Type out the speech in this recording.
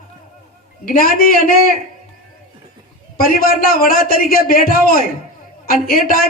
જ્ઞાની અને પરિવારના વડા તરીકે બેઠા હોય અને એ ટાઈમ.